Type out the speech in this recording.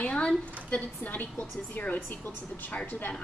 ion, that it's not equal to 0, it's equal to the charge of that